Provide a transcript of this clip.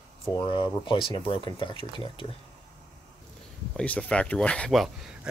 for replacing a broken factory connector. I'll use the factory one. Well,